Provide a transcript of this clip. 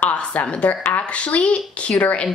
Awesome. They're actually cuter and